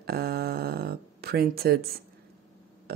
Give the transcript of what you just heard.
printed.